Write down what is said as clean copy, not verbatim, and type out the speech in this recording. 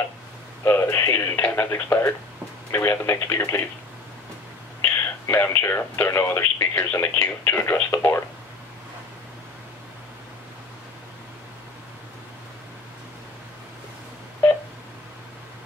See. Your time has expired. May we have the next speaker, please? Madam Chair, there are no other speakers in the queue to address the board.